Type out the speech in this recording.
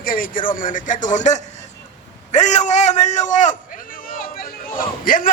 வைக்கிறோம் என்று கேட்டுக்கொண்டு வெல்லுவோம் வெல்லுவோம். எங்க.